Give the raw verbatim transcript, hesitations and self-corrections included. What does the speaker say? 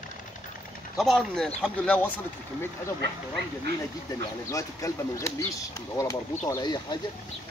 طبعا الحمد لله وصلت لكميه أدب واحترام جميلة جدا. يعني دلوقتي الكلبة من غير leash ولا مربوطة ولا اي حاجة.